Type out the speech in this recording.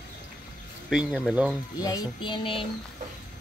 Piña, melón. Y ahí tienen.